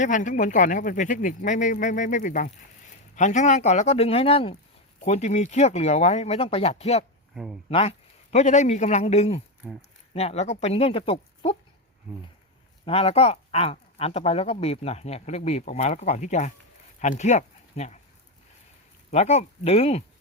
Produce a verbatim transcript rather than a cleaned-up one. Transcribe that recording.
พันข้างบนก่อนนะครับเป็นเป็นเทคนิคไม่ไม่ไม่ไม่ไม่ปิดบัง พันข้างล่างก่อนแล้วก็ดึงให้แน่นควรจะมีเชือกเหลือไว้ ไม่ต้องประหยัดเชือก ครับผม นะเพื่อจะได้มีกำลังดึง ฮะ เนี่ยแล้วก็เป็นเงื่อนกระตุกปุ๊บ อืม นะแล้วก็อ่ะอันต่อไปแล้วก็บีบหน่อยเนี่ยเขาเรียกบีบออกมาแล้วก็ก่อนที่จะหันเชือกเนี่ย แล้วก็ดึง